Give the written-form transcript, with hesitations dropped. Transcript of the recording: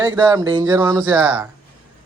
एकदम डेंजर माणूस या.